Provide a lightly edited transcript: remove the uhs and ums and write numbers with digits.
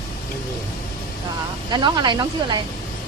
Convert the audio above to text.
ไม่มี เหรอแล้วน้องอะไรน้องชื่ออะไร